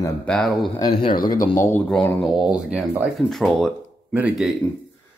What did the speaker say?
A battle, and here, look at the mold growing on the walls again, but I control it, mitigating.